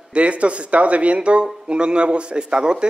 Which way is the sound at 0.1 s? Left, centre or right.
Right.